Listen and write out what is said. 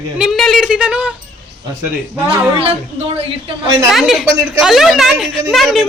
ನಿಮ್ನೆಲ್ಲಿ ಇಡ್ತಿದ್ದಾನು? ಸರಿ. ಅಲ್ಲ, ನಾನ್ ನಿಮ್.